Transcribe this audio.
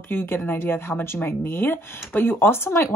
You get an idea of how much you might need, but you also might